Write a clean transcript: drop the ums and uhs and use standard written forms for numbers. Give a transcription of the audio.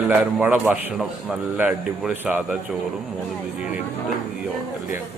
എല്ലാവരും പാടെ ഭക്ഷണം നല്ല അടിപൊളി സാദാ ചോറും 3 ബിരിയാണി എടുത്തിട്ട് ഈ ഹോട്ടലിൽ ഞങ്ങൾക്ക്.